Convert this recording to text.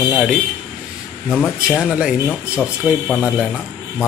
முன்னாடி நம்ம சேனலை இன்னும் சப்ஸ்கிரைப் பண்ணலைன்னா.